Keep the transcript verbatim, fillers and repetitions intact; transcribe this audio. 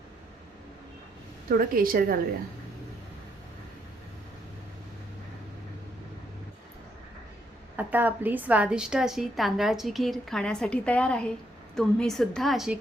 थोडं केशर घालूया. आता आपली स्वादिष्ट अशी तांदळाची खीर खाण्यासाठी तयार आहे. तुम्ही सुद्धा अशी.